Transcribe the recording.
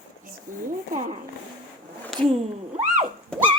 สีค่ะ จึง